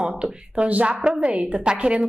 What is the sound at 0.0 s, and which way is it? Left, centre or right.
Speech, right.